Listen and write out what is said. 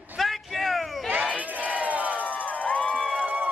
Thank you! Thank you!